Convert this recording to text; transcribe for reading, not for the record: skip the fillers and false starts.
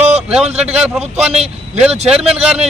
రేవంత్ రెడ్డి గారి ప్రభుత్వాన్ని లేదు చైర్మన్ గారిని.